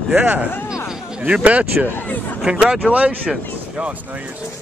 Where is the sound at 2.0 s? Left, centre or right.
Left.